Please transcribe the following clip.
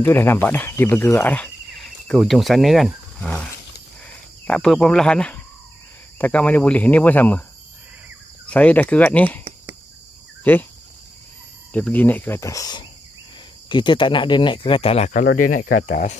Tu dah nampak dah, dia bergerak dah ke ujung sana kan. Tak apa, perlahan lah. Takkan mana boleh. Ni pun sama. Saya dah kerat ni. Okey. Dia pergi naik ke atas. Kita tak nak dia naik ke atas lah. Kalau dia naik ke atas,